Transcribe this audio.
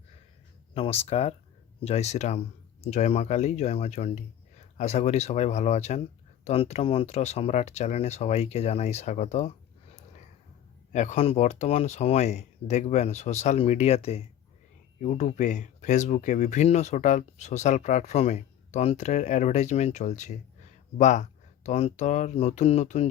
নমস্কার, জয় শ্রীরাম, জয় মা কালী, জয় মা চণ্ডী। আশা করি সবাই ভালো আছেন। তন্ত্রমন্ত্র সম্রাট চ্যানেলে সবাইকে জানাই স্বাগত। এখন বর্তমান সময়ে দেখবেন সোশ্যাল মিডিয়াতে, ইউটিউবে, ফেসবুকে, বিভিন্ন সোশ্যাল প্ল্যাটফর্মে তন্ত্রের অ্যাডভার্টাইজমেন্ট চলছে বা তন্ত্রর নতুন নতুন।